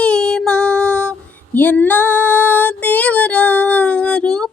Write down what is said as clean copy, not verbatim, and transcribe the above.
ಎಲ್ಲ ದೇವರ.